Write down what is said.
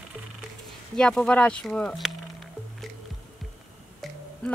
Я поворачиваю.